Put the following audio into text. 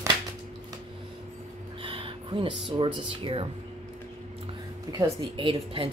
Queen of Swords is here because the Eight of Pentacles.